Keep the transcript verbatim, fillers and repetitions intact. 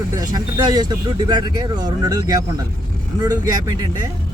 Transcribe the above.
Centre drive చేసేటప్పుడు డివైడర్కి రెండు అడుగులు గ్యాప్ ఉండాలి. రెండు అడుగులు గ్యాప్ ఏంటంటే.